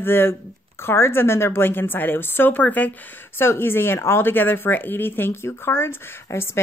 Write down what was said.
The cards and then they're blank inside. It was so perfect, so easy, and all together for 80 thank you cards. I spent